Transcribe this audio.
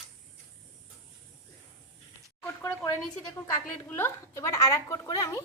Coat করে করে নিয়েছি দেখুন কাটলেটগুলো। এবার আর এক কোট করে আমি।